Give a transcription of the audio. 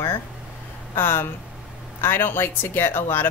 I don't like to get a lot of